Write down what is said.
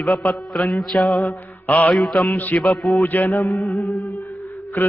బిల్వపత్రం చ ఆయుతం శివపూజనం.